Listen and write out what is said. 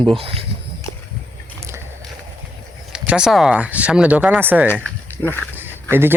চাচা, সামনে দোকান আছে? না। এদিকে।